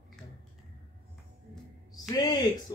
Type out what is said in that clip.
6.